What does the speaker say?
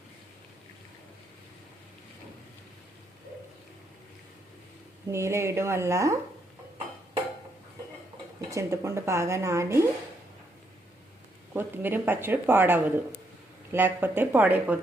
నీళ్ళు వేయడం వల్ల చింతపండు బాగా నాని కొత్తిమీర పచ్చడి పాడవదు, లేకపోతే పాడైపోతుంది.